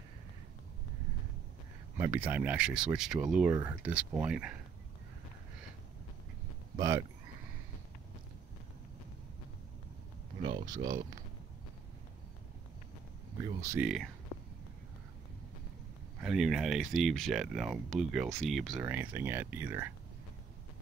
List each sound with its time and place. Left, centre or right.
2.0 s speech: centre
10.4 s speech: centre
13.4 s speech: centre
16.2 s speech: centre